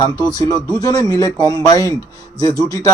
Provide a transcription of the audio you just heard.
শান্তও ছিল। দুজনে মিলে কম্বাইন্ড যে জুটিটা।